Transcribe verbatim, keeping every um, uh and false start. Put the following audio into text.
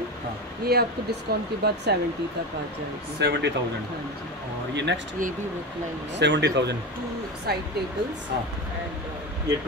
हाँ। ये आपको डिस्काउंट के बाद सेवेंटी तक आ जाएगी। Seventy thousand. हाँ जी। और ये नेक्स्ट? ये भी उतना ही है। Seventy thousand. Two side tables. हाँ। एंड ये।